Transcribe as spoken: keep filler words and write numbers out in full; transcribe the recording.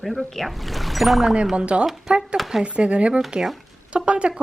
해볼게요. 그러면은 먼저 팔뚝 발색을 해볼게요. 첫 번째.